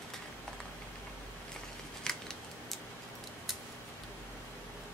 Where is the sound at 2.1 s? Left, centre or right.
Centre.